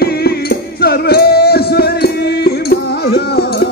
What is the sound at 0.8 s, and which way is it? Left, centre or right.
Music, left.